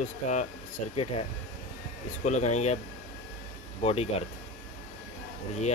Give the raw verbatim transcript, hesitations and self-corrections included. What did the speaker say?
उसका सर्किट है, इसको लगाएंगे अब बॉडी का अर्थ। और ये।